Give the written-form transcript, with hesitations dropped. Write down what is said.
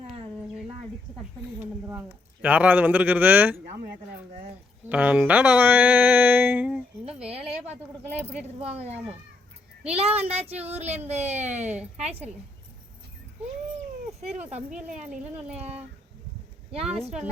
எல்லாம் அடிச்சு கட் பண்ணி கொண்டு வந்துருவாங்க. யாரா அது வந்திருக்கிறது? Done done done. இன்னும் வேலையே பார்த்து கொடுக்கல, எப்படி எடுத்துட்டு போவாங்க ஜாமான்? நிலா வந்தாச்சு ஊர்ல இருந்து. ஹாய் சொல்லு. சரி, உன் தம்பி இல்லையா? நிலன் இல்லையா? ஏன் அழைச்சிட்டு வரல?